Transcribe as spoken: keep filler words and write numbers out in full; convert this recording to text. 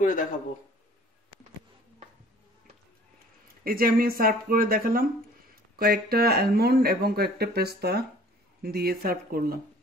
করে দেখাবো। এই যে আমি সার্ভ করে দেখালাম, কয়েকটা অ্যালমন্ড এবং কয়েকটা পেস্তা দিয়ে সার্ভ করলাম।